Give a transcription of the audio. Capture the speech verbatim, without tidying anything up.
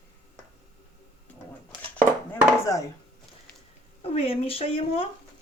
Ой, що, не влізаю. Вимішаємо.